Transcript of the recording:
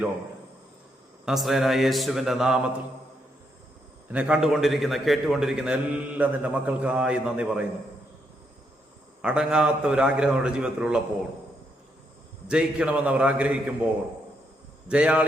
Lord. നസറേനായ യേശുവിന്റെ നാമത്തിൽ എന്നെ കണ്ടുകൊണ്ടിരിക്കുന്ന, കേട്ടുകൊണ്ടിരിക്കുന്ന എല്ലാ നിന്റെ മക്കൾക്കായി നന്ദി പറയുന്നു. അടങ്ങാത്ത ഒരു ആഗ്രഹം അവരുടെ ജീവിതത്തിലുള്ളപ്പോൾ, ജയിക്കണമെന്ന് അവർ ആഗ്രഹിക്കുമ്പോൾ, ജയാളി.